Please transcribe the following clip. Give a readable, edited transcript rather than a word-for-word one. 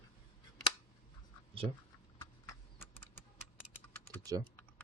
그죠? 됐죠?